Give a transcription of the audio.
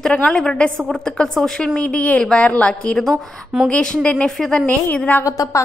ചിത്രങ്ങൾ ഇവരുടെ സുഹൃത്തുക്കൾ സോഷ്യൽ മീഡിയയിൽ വൈറലാക്കിയിരുന്നു. മുകേഷിന്റെ നെഫ്യൂ തന്നെ ഇതിനകത്ത്.